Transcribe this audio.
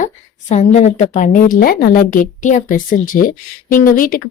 சந்தனத்தை பன்னீரில் நல்லா கெட்டியாக பிசைஞ்சு நீங்கள் வீட்டுக்கு.